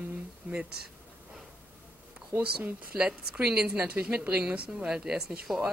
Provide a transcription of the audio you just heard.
Mit großem Flatscreen, den sie natürlich mitbringen müssen, weil der ist nicht vor Ort.